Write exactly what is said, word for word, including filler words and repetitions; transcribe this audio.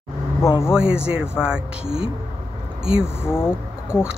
Bom, vou reservar aqui e vou cortar.